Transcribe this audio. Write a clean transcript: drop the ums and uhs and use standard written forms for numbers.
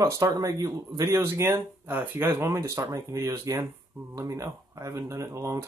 About starting to make videos again. If you guys want me to start making videos again, let me know. I haven't done it in a long